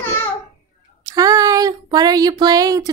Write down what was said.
Hi, what are you playing today?